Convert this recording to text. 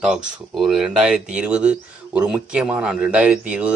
Tax. ஒரு 2020 ஒரு முக்கியமான ஆண்டு. 2020.